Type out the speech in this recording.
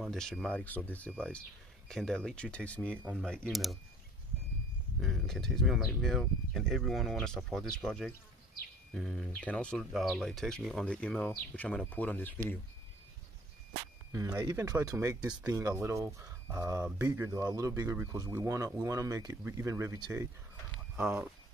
The schematics of this device can directly text me on my email. Can text me on my email, and everyone who want to support this project can also like text me on the email, which I'm gonna put on this video. I even try to make this thing a little bigger though, a little bigger, because we wanna make it even levitate.